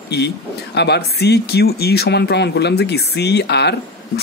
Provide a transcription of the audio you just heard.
ই। আবার CQE সমান প্রমাণ করলাম যে কি CRG।